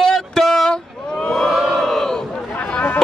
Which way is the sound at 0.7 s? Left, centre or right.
Left.